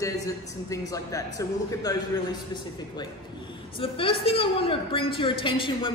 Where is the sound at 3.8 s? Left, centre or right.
Centre.